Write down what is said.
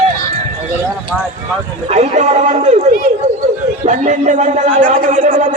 ఐదవ రౌండ్ 1250 అడుగుల.